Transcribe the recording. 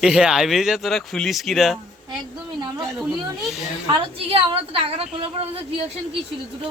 হ্যাঁ, আমি ভেবেছি তোরা খুলিস কিনা। একদমই না, আমরা খুলিও নি। আর হচ্ছে গিয়ে আমরা তো টাকাটা খোলার পর আমাদের রিয়াকশন কি ছিল, দুটো।